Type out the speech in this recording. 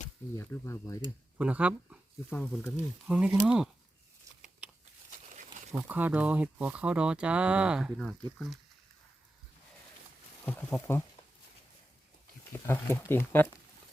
ไม่เหยียบด้วยบ่าวบ่อยด้วย คุณนะครับ อยู่ฟังผลก็มี มึงนี่พี่น้องปวกข้าวดอเห็ดปวกข้าวดอจ้า พี่น้องเก็บกัน ครับผม เก็บเก็บ ครับจริงงัด